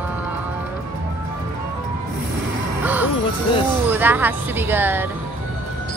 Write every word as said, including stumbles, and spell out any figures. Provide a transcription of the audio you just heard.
Ooh, what's this? Ooh, that has to be good.